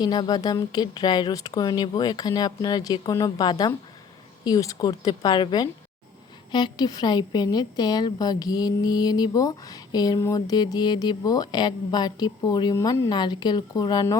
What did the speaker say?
বাদামকে dry roast করে নেব। এখানে আপনারা যে কোনো বাদাম ইউজ করতে পারবেন। একটি ফ্রাই প্যানে তেল বা ঘি নিয়ে নিব। এর মধ্যে দিয়ে দিব এক বাটি পরিমাণ নারকেল কোরানো।